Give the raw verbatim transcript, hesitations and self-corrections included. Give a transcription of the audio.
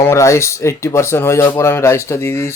আমার rice eighty percent হয়ে যাওয়ার পর আমি রাইসটা দিয়ে দিয়েছি।